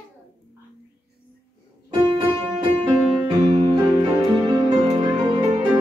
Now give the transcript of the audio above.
(no speech)